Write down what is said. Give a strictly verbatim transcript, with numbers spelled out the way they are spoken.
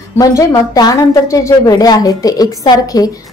म्हणजे मग त्यानंतरचे जे वेढे आहेत ते एकसारखे.